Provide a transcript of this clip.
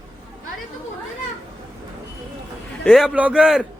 A blogger.